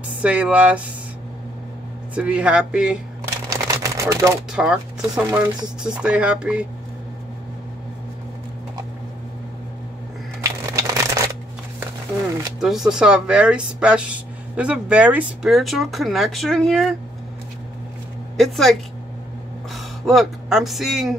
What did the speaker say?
Say less to be happy, or don't talk to someone to stay happy. There's a very special, there's a very spiritual connection here. It's like, look, I'm seeing.